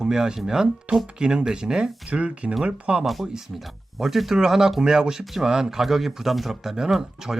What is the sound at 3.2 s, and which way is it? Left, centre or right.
Speech, centre.